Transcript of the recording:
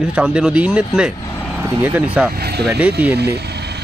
ඡන්දෙ නොදී ඉන්නෙත් නෑ. ඉතින් ඒක නිසා වැඩේ තියෙන්නේ.